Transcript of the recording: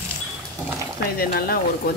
இப்போ இதை நல்லா ஒரு கொதி.